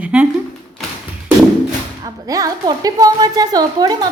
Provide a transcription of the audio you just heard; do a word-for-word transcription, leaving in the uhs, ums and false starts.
അപ്പോൾ ദേ അത് പൊട്ടിപ്പോകും വെച്ചാൽ സോപ്പ് പൊടി.